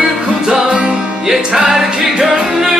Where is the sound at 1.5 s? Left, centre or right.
Centre.